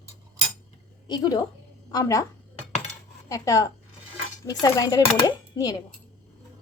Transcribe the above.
এগুলো আমরা একটা মিক্সার গ্রাইন্ডারে বলে নিয়ে নেব।